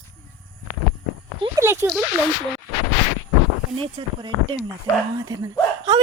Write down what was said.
Nature ಪೂರ ಎಡ್ಡೆ ಉಂಡತೆ ಮಾತೆರ್ನ.